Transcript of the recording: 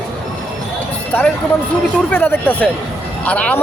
তারেক রহমান ছবি তুরপেদা দেখতেছেন। আর আমার।